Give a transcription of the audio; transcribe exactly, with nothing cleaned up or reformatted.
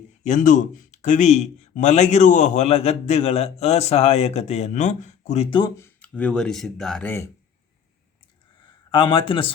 ಎಂದು ಕವಿ ಮಲಗಿರುವ ಹೊಲಗದ್ದೆಗಳ ಅಸಹಾಯಕತೆಯನ್ನು ಕುರಿತು ವಿವರಿಸಿದ್ದಾರೆ. ಆ ಮಾತಿನ.